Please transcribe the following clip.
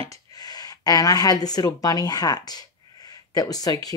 And I had this little bunny hat that was so cute.